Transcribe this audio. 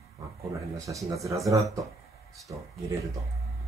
この辺の写真がずらずらっとちょっと見れると。